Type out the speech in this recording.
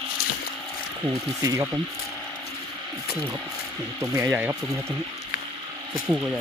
คู่ที่สี่ครับผม อีกคู่ครับนี่ตัวเมียใหญ่ครับตัวเมียตัวนี้ ตัวผู้ก็ใหญ่